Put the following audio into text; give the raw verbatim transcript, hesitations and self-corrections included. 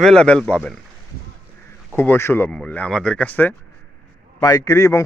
Available পাবেন খুবই সুলভ মূল্যে আমাদের কাছে পাইকারি এবং।